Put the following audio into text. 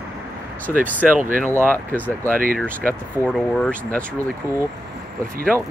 So they've settled in a lot because that Gladiator's got the four doors, and that's really cool. But if you don't